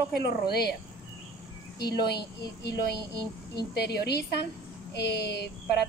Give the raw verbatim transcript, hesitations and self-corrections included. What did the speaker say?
Lo que lo rodea y lo, y, y lo in, interiorizan eh, para.